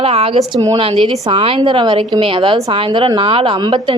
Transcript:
August 3ஆம் தேதி சாயந்தரம் வரைக்குமே, அதாவது சாயந்தரம் 4:55.